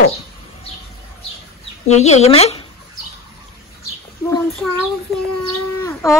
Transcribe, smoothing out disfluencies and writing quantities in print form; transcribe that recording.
Dữ dữ vậy mấy? Buồn sao kia.